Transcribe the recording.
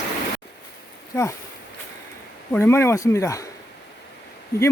자, 오랜만에 왔습니다. 이게